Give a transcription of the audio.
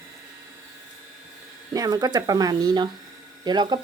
เนี่ยมันก็จะประมาณนี้เนาะเดี๋ยวเราก็